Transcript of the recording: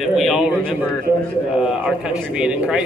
We all remember our country being in crisis.